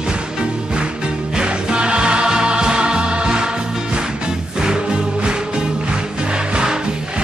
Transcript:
Euskara.